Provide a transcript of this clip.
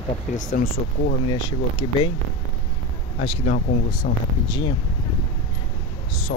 Tá prestando socorro, a menina chegou aqui bem. Acho que deu uma convulsão rapidinho. Só.